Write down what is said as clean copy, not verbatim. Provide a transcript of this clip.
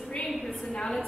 Supreme Personality.